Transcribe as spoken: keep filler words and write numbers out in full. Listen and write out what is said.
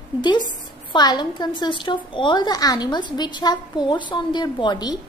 This phylum consists of all the animals which have pores on their body.